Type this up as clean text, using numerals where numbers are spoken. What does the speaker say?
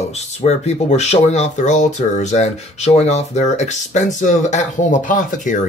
Posts where people were showing off their altars and showing off their expensive at-home apothecary.